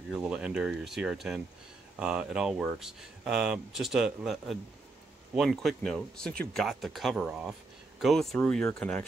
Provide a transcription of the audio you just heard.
Your little Ender, your CR10, it all works. Just one quick note, since you've got the cover off, go through your